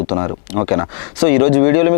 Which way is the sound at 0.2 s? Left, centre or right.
Left.